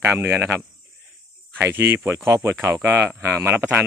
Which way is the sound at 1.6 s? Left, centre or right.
Right.